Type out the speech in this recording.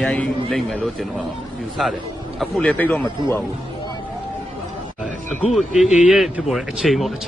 ရိုင်းလိမ့်မယ်လို့ ကျွန်တော်ယူဆတယ်။ အခုလည်း သိပ်တော့မထူးပါဘူး။ အခု AA ရဲ့ဖြစ်ပေါ်တဲ့အချိန်ပေါ့။